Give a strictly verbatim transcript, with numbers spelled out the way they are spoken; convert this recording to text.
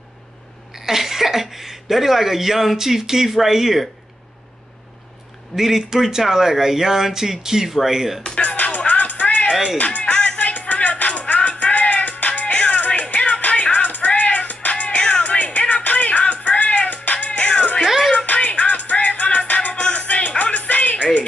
That is like a young Chief Keef right here. D D three times like a young Chief Keef right here. Hey. I take it from your dude. I'm fresh and I'm clean. And I'm clean. I'm fresh and I'm clean. And I'm clean. I'm fresh and I'm clean. And I'm clean. I'm fresh when I step up on the scene. On the scene. Hey.